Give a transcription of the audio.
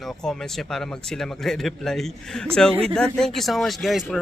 Comments nyo para sila magre-reply. So with that, thank you so much guys for